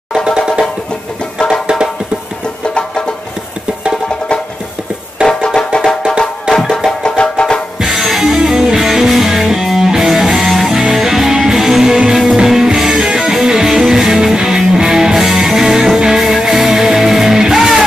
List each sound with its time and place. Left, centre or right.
0.1 s music: centre
5.3 s music: centre
6.5 s music: centre
7.0 s music: left
7.8 s music: centre